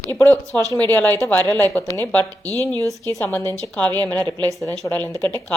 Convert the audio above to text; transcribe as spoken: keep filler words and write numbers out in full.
ఇప్పుడు సోషల్ మీడియాలో అయితే వైరల్ అయిపోతుంది. బట్ ఈ న్యూస్కి సంబంధించి కావ్య ఏమైనా రిప్లై ఇస్తుందని చూడాలి. ఎందుకంటే.